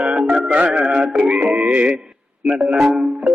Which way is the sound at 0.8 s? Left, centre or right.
Centre.